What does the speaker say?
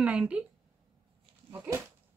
90. Okay.